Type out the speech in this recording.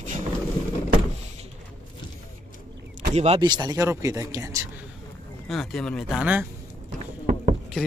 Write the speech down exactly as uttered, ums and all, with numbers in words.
Va beshtalik korobka edi aytgancha. Mana temir metani.